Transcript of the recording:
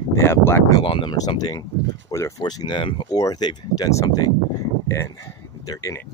They have blackmail on them or something, or they're forcing them, or they've done something and they're in it.